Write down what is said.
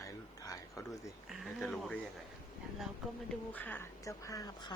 ถ่ายเขาด้วยสิจะรู้ได้ยังไง แล้วเราก็มาดูค่ะ เจ้าภาพค่ะ